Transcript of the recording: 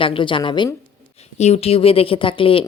লাগলো জানাবেন। ইউটিউবে দেখে থাকলে।